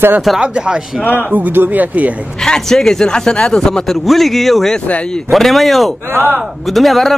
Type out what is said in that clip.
Senatar Cabdi Xaashi uu guddoomiyaha ka yahay. Maxaad sheegaysaan? Xasan Aadan Samatar weligiiyow heesaaye. War nimanyahow, guddoomiyaha.